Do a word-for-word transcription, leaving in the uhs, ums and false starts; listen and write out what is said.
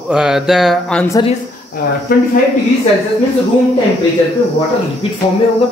The answer is twenty five degree Celsius means room temperature पे water liquid form में होगा।